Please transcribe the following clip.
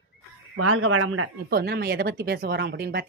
வாழ்க வளமுடன். இப்போ வந்து நம்ம எதை பற்றி பேச போகிறோம் அப்படின்னு.